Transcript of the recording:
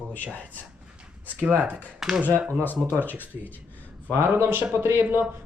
Получається. Скелетик. Ну, вже у нас моторчик стоїть. Фару нам ще потрібно.